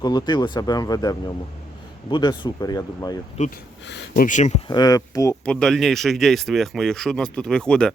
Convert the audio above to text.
Колотилося БМВД в ньому. Буде супер, я думаю. Тут, в общем, по дальнейших действиях моїх, що у нас тут виходить?